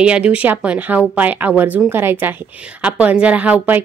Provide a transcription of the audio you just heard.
या दिवशी आपण हा उपाय आवर्जून करायचा आहे. आपण जर हा उपाय